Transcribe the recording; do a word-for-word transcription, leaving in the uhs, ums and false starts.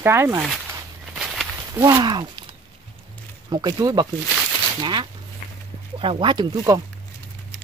Cái mà wow, một cây chuối bật ngã ra quá chừng chuối con.